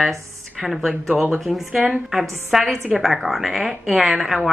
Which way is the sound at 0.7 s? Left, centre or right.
Centre.